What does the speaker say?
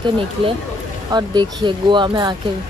के निकले और देखिए गोवा में आके।